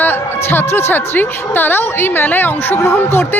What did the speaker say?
ছাত্রছাত্রী তারাও এই মেলায় অংশগ্রহণ করতে।